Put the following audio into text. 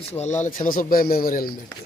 వల్లాల చిన్న సుబ్బయ్య మెమోరియల్ పెట్టు.